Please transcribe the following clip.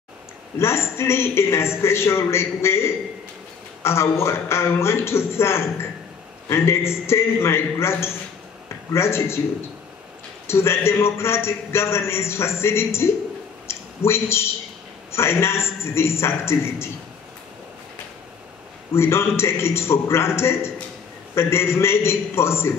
Lastly, in a special way, I want to thank and extend my gratitude to the Democratic Governance Facility, which financed this activity. We don't take it for granted, but they've made it possible.